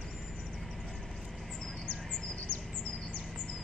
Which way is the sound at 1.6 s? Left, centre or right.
Centre.